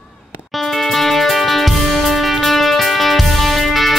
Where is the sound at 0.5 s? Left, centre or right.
Centre.